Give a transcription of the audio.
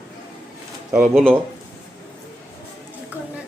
ચાલો, બોલો. ત્રિકોણના.